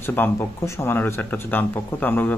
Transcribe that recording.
হচ্ছে বাম পক্ষ সমান, আর ওই সাইডটা হচ্ছে ডান পক্ষ। তো আমরা।